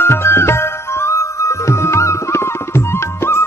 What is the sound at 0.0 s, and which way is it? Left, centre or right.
Music, left.